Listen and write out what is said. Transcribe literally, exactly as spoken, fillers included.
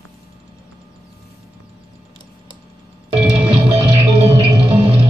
(no speech)